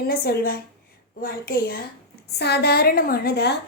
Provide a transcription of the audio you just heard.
என்ன சொல்வாய்? வாழ்க்கையா? சாதாரணமானதா?